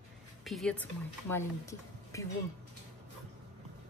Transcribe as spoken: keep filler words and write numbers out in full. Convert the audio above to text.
Певец мой маленький, певун.